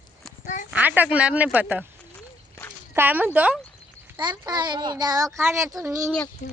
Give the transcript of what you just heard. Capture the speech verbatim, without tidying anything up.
अटकणार नाही पतंग. काय म्हणतो? सरकारी दवाखान्यातून.